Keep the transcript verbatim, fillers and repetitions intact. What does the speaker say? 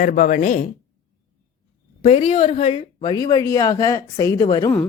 வளர்பவனே, பெரியோர்கள் வழி வழியாக செய்து வரும்.